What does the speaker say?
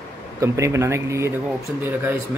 Company बनाने के लिए ये देखो ऑप्शन दे रखा है इसमें।